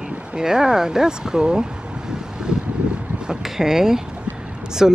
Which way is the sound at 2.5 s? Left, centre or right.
Right.